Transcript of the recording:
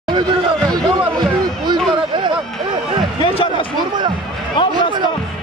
Geç arkasına. Al yasla.